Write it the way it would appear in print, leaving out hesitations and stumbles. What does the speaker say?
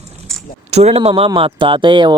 చూడండి మామ, మా తాతయ్య.